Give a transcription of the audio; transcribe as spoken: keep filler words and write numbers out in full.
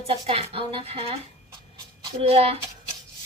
จะกะเอานะคะ เกลือ